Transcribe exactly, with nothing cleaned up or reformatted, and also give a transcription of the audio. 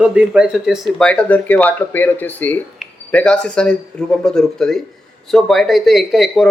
So దీని price వచ్చేసి బయట దొరికే వాటిలో పేరు వచ్చేసి పెగాసస్ అనే రూపంలో దొరుకుతుంది. సో బయట అయితే ఇంకా ఎక్కువ.